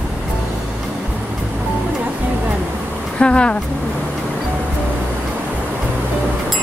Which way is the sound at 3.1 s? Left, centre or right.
Centre.